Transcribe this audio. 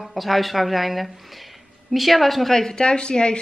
Als huisvrouw zijnde. Michella is nog even thuis. Die heeft